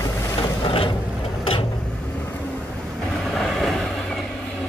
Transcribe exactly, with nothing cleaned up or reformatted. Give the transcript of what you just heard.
(no speech)